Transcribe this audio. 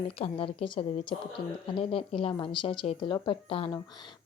మీకు అందరికీ చదివి చెబుతుంది అని నేను ఇలా మనీషా చేతిలో పెట్టాను.